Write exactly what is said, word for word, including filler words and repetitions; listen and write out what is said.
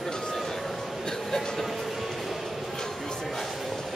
He was saying.